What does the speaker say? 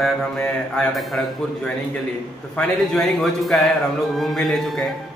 था, मैं आया था खड़गपुर ज्वाइनिंग के लिए, तो फाइनली ज्वाइनिंग हो चुका है और हम लोग रूम भी ले चुके हैं।